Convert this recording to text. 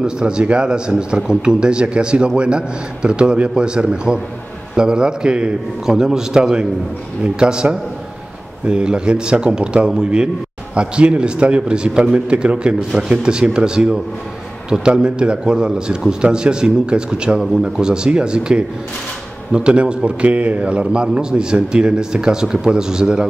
Nuestras llegadas, en nuestra contundencia, que ha sido buena, pero todavía puede ser mejor. La verdad que cuando hemos estado en casa, la gente se ha comportado muy bien. Aquí en el estadio principalmente creo que nuestra gente siempre ha sido totalmente de acuerdo a las circunstancias y nunca he escuchado alguna cosa así, así que no tenemos por qué alarmarnos ni sentir en este caso que pueda suceder algo.